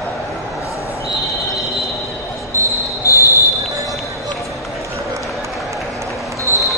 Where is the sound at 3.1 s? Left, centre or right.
Left.